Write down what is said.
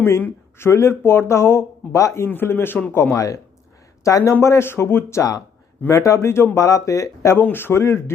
শরীরের প্রদাহ বা ইনফ্লেমেশন কমায়। 4 নম্বরে সবুজ চা মেটাবলিজম বাড়াতে এবং শরীর।